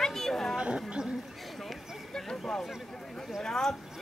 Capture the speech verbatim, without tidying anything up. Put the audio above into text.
Hrát.